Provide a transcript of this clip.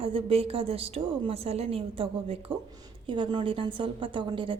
ಅದು ಬೇಕಾದಷ್ಟು ಮಸಾಲೆ ನೀವು ತಗೋಬೇಕು. ಇವಾಗ ನೋಡಿ, ನಾನು ಸ್ವಲ್ಪ ತೊಗೊಂಡಿರೋದು.